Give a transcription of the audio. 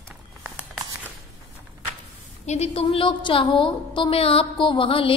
यदि तुम लोग चाहो तो मैं आपको वहां ले।